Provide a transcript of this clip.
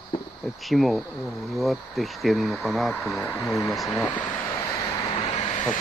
気も弱ってきているのかなとも思いますが、たく